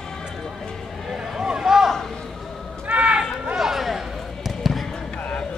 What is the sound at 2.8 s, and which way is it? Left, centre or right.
Run, right.